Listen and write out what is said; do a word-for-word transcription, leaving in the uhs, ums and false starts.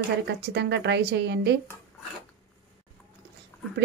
సరే ఖచ్చితంగా ట్రై చేయండి. ఇప్పుడు.